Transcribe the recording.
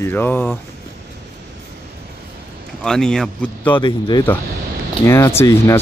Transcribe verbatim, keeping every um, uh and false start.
र अनि यहाँ बुद्ध देखिन्छ है त। यहाँ चाहिँ।